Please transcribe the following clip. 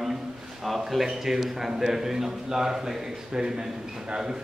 Collective, and they're doing a lot of like experimental photography.